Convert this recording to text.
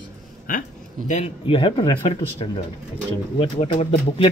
Huh? Then you have to refer to standard actually. Whatever the booklet.